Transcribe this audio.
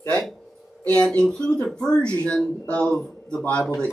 Okay? And include the version of the Bible that